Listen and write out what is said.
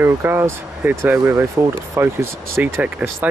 Cars here today with a Ford Focus Zetec Estate.